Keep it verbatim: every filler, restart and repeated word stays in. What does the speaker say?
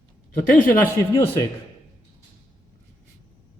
To tenże właśnie wniosek.